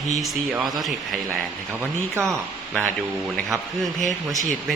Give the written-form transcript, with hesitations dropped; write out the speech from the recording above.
PC Autotech Thailand นะครับวันนี้ก็มาดูนะครับเครื่อง test หัวฉีดเบ